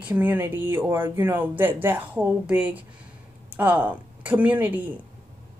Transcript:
Community, or, you know, that whole big community.